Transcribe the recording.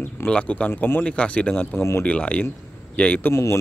Melakukan komunikasi dengan pengemudi lain, yaitu menggunakan.